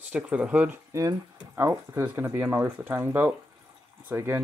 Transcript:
Stick for the hood in, out, because it's going to be in my way for the timing belt. So again,